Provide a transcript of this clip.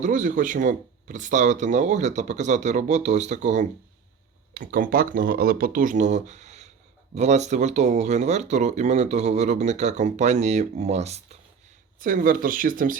Друзі, хочемо представити на огляд та показати роботу ось такого компактного, але потужного 12-вольтового інвертору іменитого виробника компанії MAST. Це інвертор з чистим.